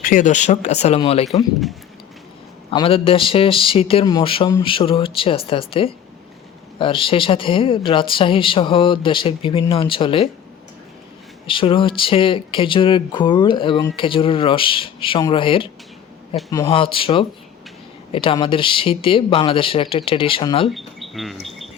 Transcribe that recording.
প্রিয় দর্শক, আসসালামু আলাইকুম। আমাদের দেশে শীতের মৌসুম শুরু হচ্ছে আস্তে আস্তে, আর সেই সাথে রাজশাহী সহ দেশের বিভিন্ন অঞ্চলে শুরু হচ্ছে খেজুরের গুড় এবং খেজুরের রস সংগ্রহের এক মহা উৎসব। এটা আমাদের শীতে বাংলাদেশের একটা ট্রেডিশনাল।